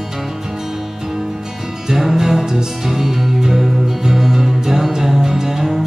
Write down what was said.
Down that dusty road, running down, down, down.